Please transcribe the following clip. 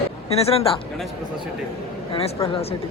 ನಿನ್ನ ಹೆಸರೆಂತ? ಗಣೇಶ್ ಪ್ರಸಾದ್ ಶೆಟ್ಟಿ. ಗಣೇಶ್ ಪ್ರಸಾದ್ ಶೆಟ್ಟಿ.